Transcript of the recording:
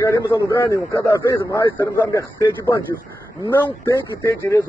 Chegaremos a lugar nenhum, cada vez mais estaremos à mercê de bandidos. Não tem que ter direitos.